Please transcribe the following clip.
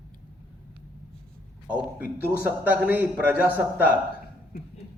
अहो, पितृसत्ताक नाही, प्रजासत्ताक.